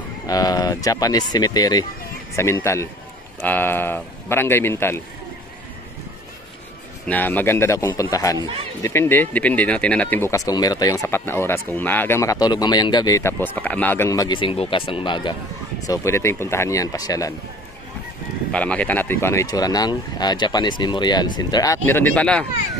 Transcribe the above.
Japanese Cemetery sa Mintal, Barangay Mintal, na maganda daw kung puntahan. Depende, no? Tingnan natin bukas kung meron tayong sapat na oras. Kung maagang makatulog mamayang gabi, tapos maagang magising bukas ng umaga. So pwede tayong puntahan yan, pasyalan, para makita natin kung ano itsura ng Japanese Memorial Center. At meron din pala.